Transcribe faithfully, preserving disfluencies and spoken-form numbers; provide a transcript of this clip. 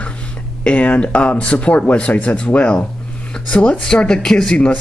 and um, support websites as well. So let's start the kissing lesson.